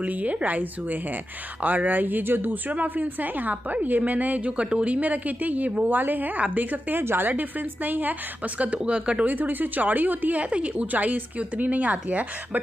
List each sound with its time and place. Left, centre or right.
0.0 s a woman's voice: right
1.8 s a woman's voice: right
4.5 s speech: right
4.8 s speech: right
5.9 s a woman's voice: right
6.5 s a woman's voice: right
8.8 s speech: right
9.2 s a woman's voice: right
10.4 s speech: right
10.9 s speech: right